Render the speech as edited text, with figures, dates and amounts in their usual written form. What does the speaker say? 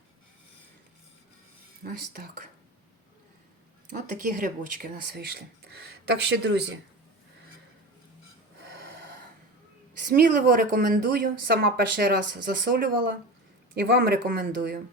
Ось так. От такі грибочки в нас вийшли. Так що, друзі, сміливо рекомендую. Сама перший раз засолювала і вам рекомендую.